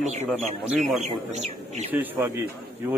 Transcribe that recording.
ಕೂಡ ನಾನು ಮನವಿ ಮಾಡಿಕೊಳ್ತೇನೆ. ವಿಶೇಷವಾಗಿ ಯುವ.